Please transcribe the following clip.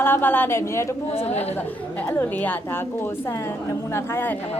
လာပါလာနဲ့အမြဲတခုဆိုလို့ဆိုတော့အဲ့လိုလေးကဒါကိုစံနမူနာထားရတဲ့ထက်မှာ။